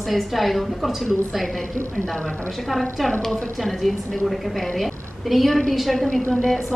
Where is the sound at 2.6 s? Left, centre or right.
Centre.